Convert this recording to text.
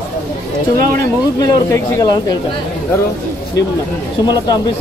ಚುನಾವಣೆ ಮುಗಿದ ಮೇಲೆ ಅವ್ರ ಕೈಗೆ ಸಿಗಲ್ಲ ಅಂತ ಹೇಳ್ತಾರೆ. ಯಾರು? ನಿಮ್ಮ ಸುಮಲತಾ ಅಂಬರೀಶ್.